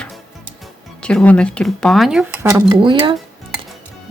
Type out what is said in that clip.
Червоних тюльпанів фарбує.